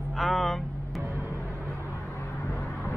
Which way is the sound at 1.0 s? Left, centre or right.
Right.